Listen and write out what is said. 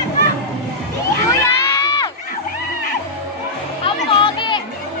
Kuya! Ang pogi!